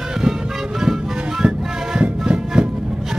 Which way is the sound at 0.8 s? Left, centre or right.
Centre.